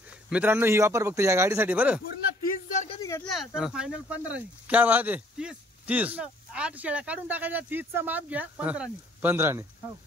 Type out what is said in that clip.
मित्रांनो, ही ऑफर फक्त या गाडीसाठी बरं. पूर्ण 30 जर कधी घेतल्या तर फायनल 15. क्या बात आहे. 30. 30. पूर्ण आठ शेळ्या काढून टाकायच्या, 30चा माप घ्या, 15. 15ने. हो.